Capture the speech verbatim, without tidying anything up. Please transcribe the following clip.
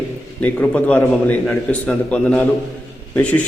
నీ కృప ద్వారా మమ్మల్ని నడిపిస్తున్నందుకు వందనాలు. మీ శిష్యు.